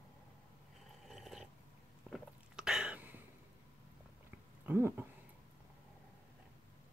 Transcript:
Mm.